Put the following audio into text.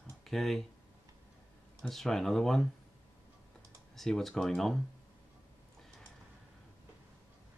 Okay, let's try another one. See what's going on.